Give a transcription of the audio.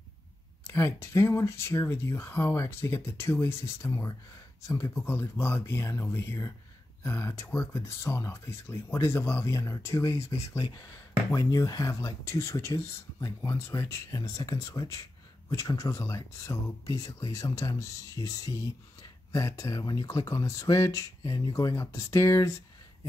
Hi, today I wanted to share with you how I actually get the two-way system, or some people call it Wavian over here, to work with the Sonoff basically. What is a Wavian or two-way is basically when you have like two switches, like one switch and a second switch, which controls the light. So basically sometimes you see that when you click on a switch and you're going up the stairs,